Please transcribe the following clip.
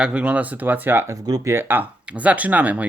Jak wygląda sytuacja w grupie A? Zaczynamy, moi